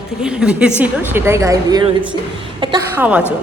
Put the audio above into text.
থেকে এনে দিয়েছিল, সেটাই গায়ে দিয়ে রয়েছি। একটা হাওয়া চলছে।